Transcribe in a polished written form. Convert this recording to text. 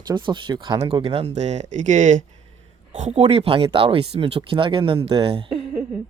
어쩔 수 없이 가는 거긴 한데 이게 코골이 방이 따로 있으면 좋긴 하겠는데.